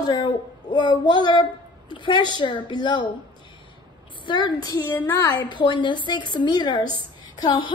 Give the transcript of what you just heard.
Water pressure below 39.6 meters can.